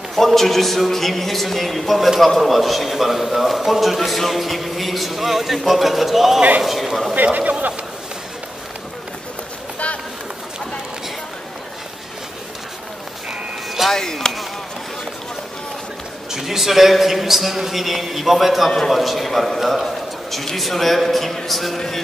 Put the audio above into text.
혼 주짓수 김희수님 6번 매트 앞으로 와주시기 바랍니다. 혼 주짓수 김희수님 6번 매트 앞으로 와주시기 바랍니다. 주짓수랩 김승희님 2번 매트 앞으로 와주시기 바랍니다. 주짓수랩 김승희.